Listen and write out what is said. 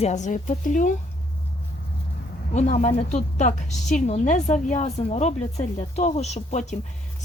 Зв'язую петлю. Вона в мене тут так щільно не зав'язана. Роблю це для того, щоб потім